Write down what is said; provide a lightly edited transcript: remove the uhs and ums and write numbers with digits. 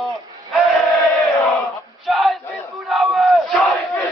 Scheiß Wismut Aue! Scheiß.